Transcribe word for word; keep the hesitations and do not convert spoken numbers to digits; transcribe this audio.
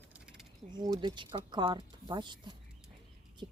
Вудочка, карп, бачите?